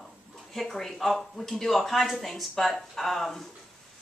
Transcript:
Hickory. We can do all kinds of things, but.